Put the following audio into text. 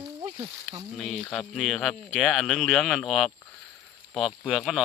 นี่ครับ นี่ครับ แกะอันเหลืองๆ นั่นออก ปอกเปลือกมันออก